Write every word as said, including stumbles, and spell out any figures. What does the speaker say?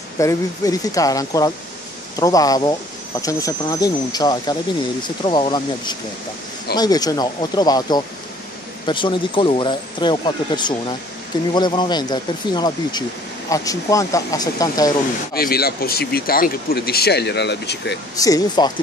Per verificare ancora trovavo, facendo sempre una denuncia ai carabinieri, se trovavo la mia bicicletta. Oh. Ma invece no, ho trovato persone di colore, tre o quattro persone, che mi volevano vendere perfino la bici a cinquanta a settanta euro l'una. Avevi la possibilità anche pure di scegliere la bicicletta. Sì, infatti.